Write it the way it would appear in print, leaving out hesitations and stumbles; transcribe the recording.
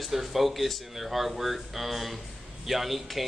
Their focus and their hard work. Yannick came.